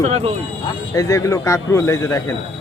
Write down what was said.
এই যে এগুলো কাঁকরুল, এই যে দেখেন।